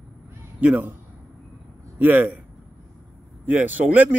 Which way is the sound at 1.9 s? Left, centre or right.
Right.